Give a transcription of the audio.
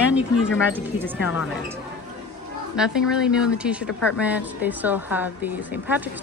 And you can use your MagicKey discount on it. Nothing really new in the t-shirt department. They still have the St. Patrick's